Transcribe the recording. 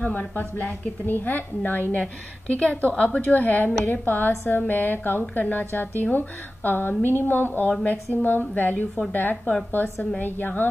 हमारे पास ब्लैक कितनी है, 9 है, ठीक है। तो अब जो है मेरे पास मैं काउंट करना चाहती हूँ मिनिमम और maximum value. For that purpose मैं यहाँ।